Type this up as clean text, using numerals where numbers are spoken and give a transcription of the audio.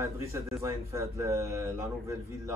دريسا ديزاين في هاد la nouvelle villa.